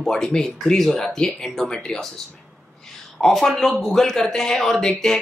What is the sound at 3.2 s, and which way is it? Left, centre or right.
Speech, centre.